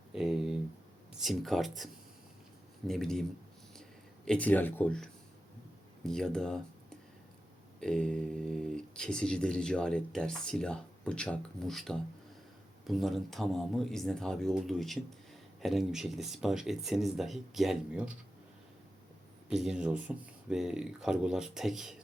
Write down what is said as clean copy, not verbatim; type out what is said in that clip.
Sim kart, ne bileyim etil alkol ya da kesici delici aletler, silah, bıçak, muşta, bunların tamamı izne tabi olduğu için herhangi bir şekilde sipariş etseniz dahi gelmiyor. Bilginiz olsun. Ve kargolar tek.